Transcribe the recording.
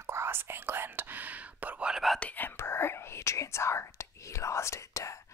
Across England. But what about the Emperor Hadrian's heart? He lost it to.